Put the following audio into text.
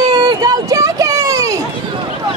Go, Jackie!